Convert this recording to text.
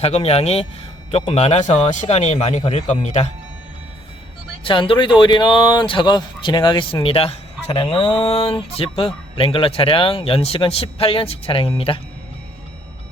작업량이 조금 많아서 시간이 많이 걸릴 겁니다. 자, 안드로이드 올인원 작업 진행하겠습니다. 차량은 지프 랭글러 차량, 연식은 18년식 차량입니다.